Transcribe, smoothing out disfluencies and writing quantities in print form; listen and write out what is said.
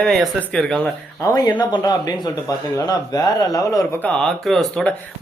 SSK இருக்காங்க, அவன் என்ன பண்றான் அப்படின்னு சொல்லிட்டு பாத்தீங்கன்னா வேற லெவலில் ஒரு பக்கம் ஆக்ரோஷத்தோட.